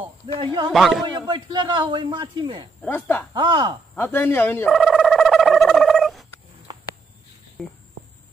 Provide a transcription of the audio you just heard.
ये हम बैठले रहो ओहि माछी में। रास्ता। हाँ। हाँ तो एनी आओ, एनी आओ।